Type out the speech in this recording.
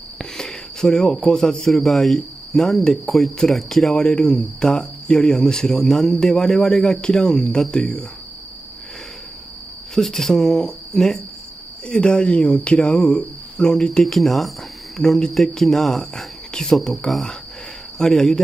それを考察する場合、なんでこいつら嫌われるんだよりはむしろ、なんで我々が嫌うんだという。そしてそのね、ユダヤ人を嫌う論理的な基礎とか、あるいはユダ